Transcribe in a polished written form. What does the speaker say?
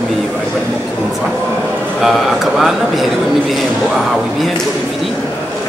Bari barimo kumva, akaba anabiherewemo ibihembo, ahawe ibihembo bibiri.